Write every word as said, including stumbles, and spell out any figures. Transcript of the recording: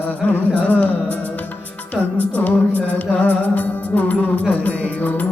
ಹರ್ಷ, ಸಂತೋಷದ ಉಡುಗೊರೆಯೋ.